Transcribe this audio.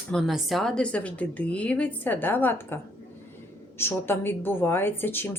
Вона сяде, завжди дивиться, да, Ватка? Що там відбувається, чим